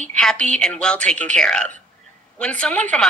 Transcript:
Happy, and well taken care of. When someone from a